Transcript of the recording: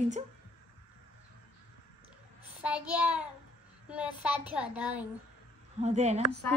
दिन्छौ? साथी मेरो साथी हुँदैन। हुँदैन।